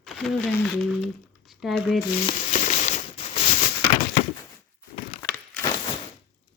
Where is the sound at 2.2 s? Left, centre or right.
Left.